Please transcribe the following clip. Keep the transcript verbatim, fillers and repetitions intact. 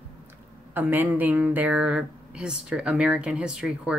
amending their history, American history course.